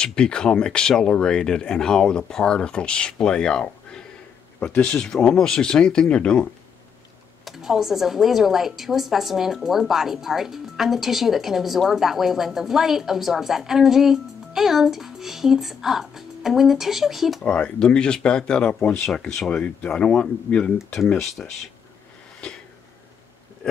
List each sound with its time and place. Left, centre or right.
0.0 s speech: centre
7.4 s speech: centre
17.5 s speech: centre
21.2 s speech: centre
22.4 s a sound: centre